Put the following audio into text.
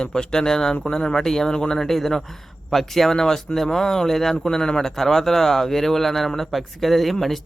First నేను అనుకున్నాను అనమాట. ఏమనుకున్నానంటే ఏదైనా పక్షి ఏమైనా వస్తుందేమో లేదా అనుకున్నాను అనమాట. తర్వాత వేరే వాళ్ళు అన్నారనమాట, పక్షి కదా అది మనిషి.